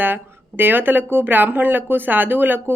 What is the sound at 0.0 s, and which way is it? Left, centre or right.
Speech, right.